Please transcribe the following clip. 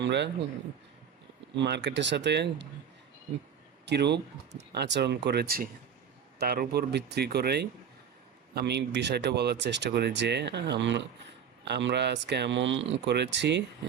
আমরা মার্কেটের সাথে কীরূপ আচরণ করেছি তার উপর ভিত্তি করেই আমি বিষয়টা বলার চেষ্টা করি যে আমরা আজকে এমন করেছি।